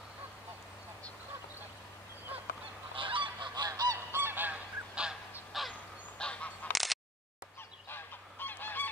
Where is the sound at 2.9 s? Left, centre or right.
Right.